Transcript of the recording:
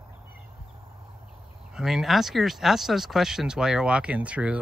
I mean, ask those questions while you're walking through